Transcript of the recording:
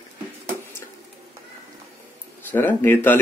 సరే, నేతాలి.